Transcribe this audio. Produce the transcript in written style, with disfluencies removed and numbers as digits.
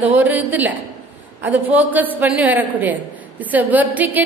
ஒரு இதில் அது ஃபோக்கஸ் பண்ணி வரக்கூடியது. It's a vertical.